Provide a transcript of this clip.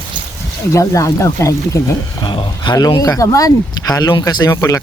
Lagaw ka, hindi ka na. Oo. Halong ka. Ka man. Halong ka sa imong paglakaw.